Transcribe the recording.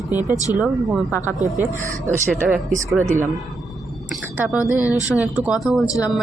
পেঁপে ছিল, পাকা পেঁপে, তো সেটাও এক পিস করে দিলাম। তারপর ওদের সঙ্গে একটু কথা বলছিলাম।